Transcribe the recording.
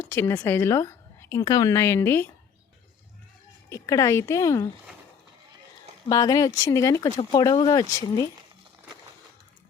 చిన్న సైజులో ఇంకా ఉన్నాయండి. ఇక్కడ అయితే బాగానే వచ్చింది కానీ కొంచెం పొడవుగా వచ్చింది.